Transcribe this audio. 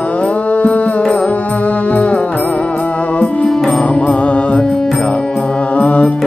আমার যাওয়া।